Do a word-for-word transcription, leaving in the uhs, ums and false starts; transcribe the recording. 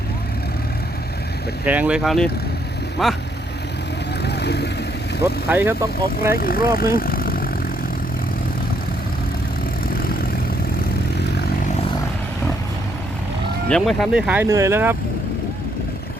ตะแคงเลยคราวนี้ มา รถไถครับต้องออกแรงอีกรอบนึง ยังไม่ทันได้หายเหนื่อยเลยครับ